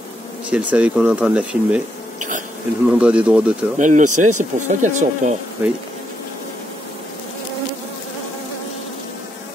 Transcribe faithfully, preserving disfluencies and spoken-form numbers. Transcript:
Si elle savait qu'on est en train de la filmer, elle nous demanderait des droits d'auteur. Mais elle le sait, c'est pour ça qu'elle sort pas. Oui.